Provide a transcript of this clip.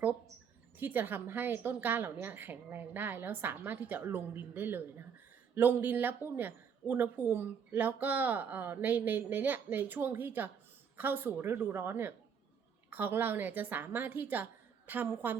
ครบ ที่จะทำให้ต้นกล้าเหล่านี้แข็งแรงได้ แล้วสามารถที่จะลงดินได้เลยนะคะลงดินแล้วปุ๊บเนี่ยอุณหภูมิแล้วก็ในเนี้ยในช่วงที่จะเข้าสู่ฤดูร้อนเนี่ย ของเราเนี่ยจะสามารถที่จะทำความ